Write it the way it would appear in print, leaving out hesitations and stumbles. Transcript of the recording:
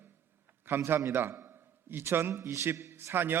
감사합니다. 2024년.